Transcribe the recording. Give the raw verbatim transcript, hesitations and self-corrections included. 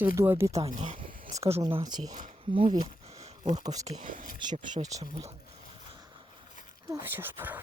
Среду обитания. Скажу на цій мові орковській, щоб швидше було. Ну, що ж поробиш.